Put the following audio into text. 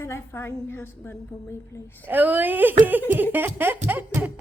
Can I find husband for me, please? អុយ។